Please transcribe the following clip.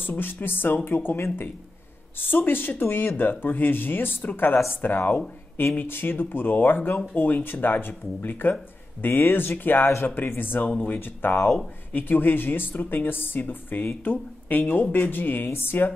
Substituição que eu comentei. Substituída por registro cadastral emitido por órgão ou entidade pública, desde que haja previsão no edital e que o registro tenha sido feito em obediência